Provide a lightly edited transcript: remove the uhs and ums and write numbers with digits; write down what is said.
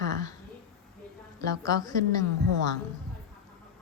ค่ะ แล้วก็ขึ้นหนึ่งห่วง